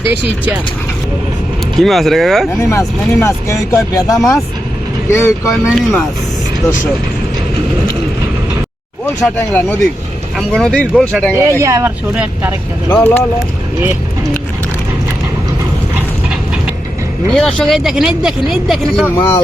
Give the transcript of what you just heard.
দেশি ইচ্ছা। কি মাছ রে কাকা? ম্যানি মাছ, ম্যানি মাছ। কেউ কয় বেদা মাছ, কেউ কয় ম্যানি মাছ। দর্শক, গোলসা ট্যাংরা নদীর, আমগো নদীর গোলসা ট্যাংরা। এই যে আবার ছোট একটা আরেকটা। ল ল ল। এই দর্শক, এই দেখেন, এই দেখেন, এই দেখেন। কি মাল।